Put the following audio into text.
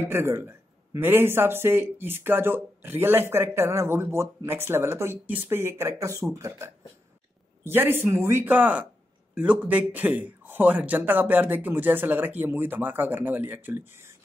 Fighter girl है। मेरे हिसाब से इसका जो real life character है ना वो भी बहुत नेक्स्ट लेवल है, तो इस पे ये कैरेक्टर सूट करता है। यार इस मूवी का लुक देख के और जनता का प्यार देख के मुझे ऐसा लग रहा है कि ये मूवी धमाका करने वाली है एक्चुअली।